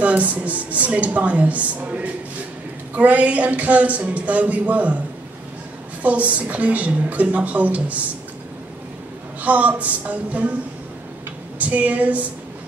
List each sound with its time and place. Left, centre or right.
0.0 s a woman's voice: right
6.0 s a woman's voice: right
9.4 s a woman's voice: right
11.5 s a woman's voice: right